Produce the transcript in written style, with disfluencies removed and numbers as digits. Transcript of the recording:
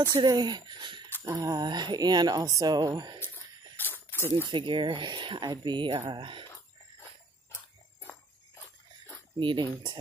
Today, and also didn't figure I'd be needing